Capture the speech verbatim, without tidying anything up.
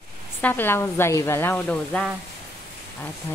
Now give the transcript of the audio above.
Sáp lau giày và lau đồ da. À, thời